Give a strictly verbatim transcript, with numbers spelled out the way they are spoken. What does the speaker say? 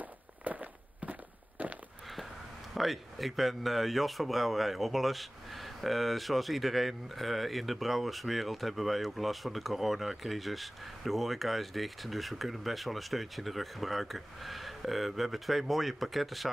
Hoi, ik ben uh, Jos van Brouwerij Hommeles. Uh, zoals iedereen uh, in de brouwerswereld hebben wij ook last van de coronacrisis. De horeca is dicht, dus we kunnen best wel een steuntje in de rug gebruiken. Uh, we hebben twee mooie pakketten samen.